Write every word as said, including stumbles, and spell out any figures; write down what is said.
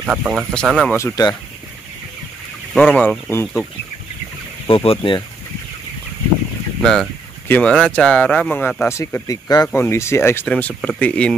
Tengah ke sana mah sudah normal untuk bobotnya. Nah, gimana cara mengatasi ketika kondisi ekstrim seperti ini?